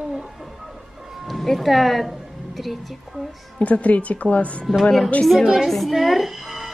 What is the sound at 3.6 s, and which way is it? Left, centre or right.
Speech, left.